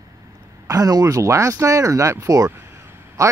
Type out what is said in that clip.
I don't know, it was last night or the night before. I